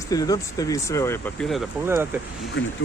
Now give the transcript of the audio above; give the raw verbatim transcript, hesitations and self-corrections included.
Dobit ćete vi sve ove papire da pogledate.